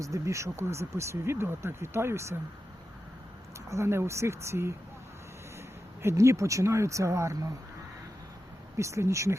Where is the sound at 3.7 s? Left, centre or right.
Right.